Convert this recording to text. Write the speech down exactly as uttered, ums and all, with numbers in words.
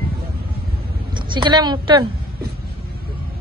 Sikile mudun.